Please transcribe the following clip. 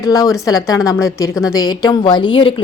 ഒരു സ്ഥലത്താണ് നമ്മൾ എത്തിയിരിക്കുന്നത്. ഏറ്റവും വലിയൊരു